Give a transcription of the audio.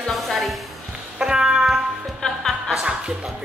Selamat Sari? Pernah. Sakit tapi.